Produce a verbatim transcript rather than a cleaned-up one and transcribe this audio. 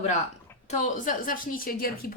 Dobra, to za- zacznijcie gierki.